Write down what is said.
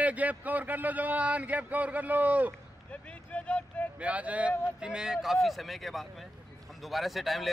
Gap cover कर लो जवान, gap cover कर लो। मैं आज में काफी समय के बाद में हम दोबारा से टाइम ले।